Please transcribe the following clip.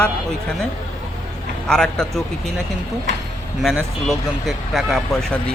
ওইখানে আর একটা চৌকি কিনে কিন্তু ম্যানেজ লোকজনকে টাকা পয়সা দিয়ে।